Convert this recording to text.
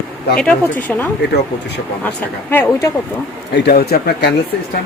এটাও 2500 না? এটাও 2550 টাকা। হ্যাঁ, ওইটা কত? এটা হচ্ছে আপনার ক্যান্ডেল স্ট্যান্ড।